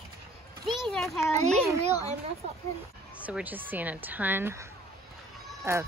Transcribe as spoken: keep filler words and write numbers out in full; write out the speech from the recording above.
These are Are these real animal footprints? So we're just seeing a ton of